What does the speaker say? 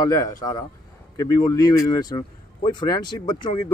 है सारा कि भी वो न्यू जनरेशन कोई फ्रेंडशिप बच्चों की।